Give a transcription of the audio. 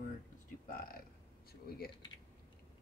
Let's do 5. See what we get.